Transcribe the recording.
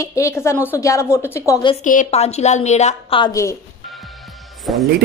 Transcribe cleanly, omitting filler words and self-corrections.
1911 वोटों से कांग्रेस के पांचीलाल मेड़ा आगे।